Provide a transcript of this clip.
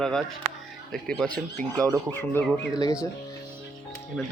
গাছ দেখতে পাচ্ছেন, পিঙ্ক ক্লাউডও খুব সুন্দর গ্রোথ নিতে লেগেছে। এখানে।